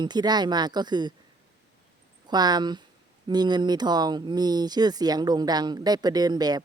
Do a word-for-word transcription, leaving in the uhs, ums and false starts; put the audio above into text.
ที่ได้มาก็คือ ความ มีเงินมีทอง มีชื่อเสียงโด่งดัง ได้ไปเดินแบบ